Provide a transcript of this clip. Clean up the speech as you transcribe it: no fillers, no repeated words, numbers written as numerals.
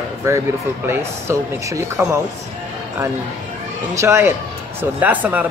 Very beautiful place. So make sure you come out and enjoy it. So that's another